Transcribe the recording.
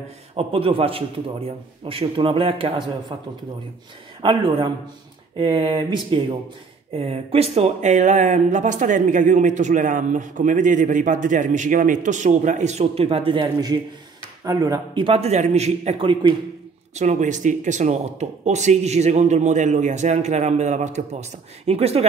Ho potuto farci il tutorial. Ho scelto una play a caso e ho fatto il tutorial. Allora, vi spiego. Questa è la pasta termica che io metto sulle RAM, come vedete, per i pad termici, che la metto sopra e sotto i pad termici. Allora, i pad termici, eccoli qui, sono questi, che sono 8 o 16 secondo il modello che ha, se anche la RAM è dalla parte opposta. In questo caso